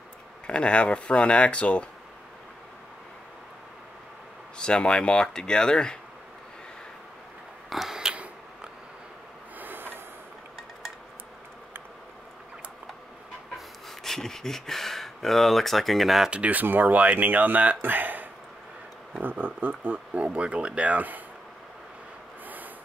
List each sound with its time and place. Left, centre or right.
0.5 s speech: left
4.6 s speech: centre
7.7 s a sound: centre
9.6 s a sound: right
13.8 s speech: centre
16.3 s speech: right
20.2 s speech: right